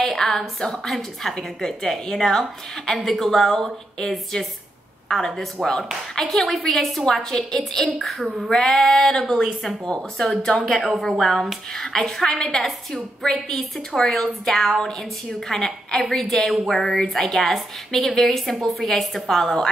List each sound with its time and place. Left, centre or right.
0.0 s a woman's voice: centre
10.3 s speech: left
10.7 s a woman's voice: centre